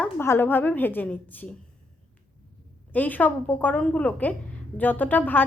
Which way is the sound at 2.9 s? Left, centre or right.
Left.